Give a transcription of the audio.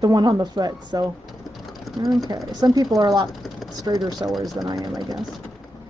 The one on the foot, so. Okay, some people are a lot straighter sewers than I am, I guess.